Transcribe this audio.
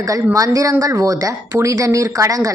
மந்திரங்கள் ஓத புனித நீர் கடங்களை.